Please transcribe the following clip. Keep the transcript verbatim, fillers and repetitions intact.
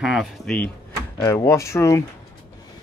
Have the uh, washroom.